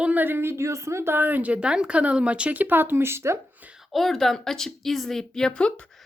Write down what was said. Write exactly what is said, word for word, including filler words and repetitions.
Onların videosunu daha önceden kanalıma çekip atmıştım. Oradan açıp izleyip yapıp.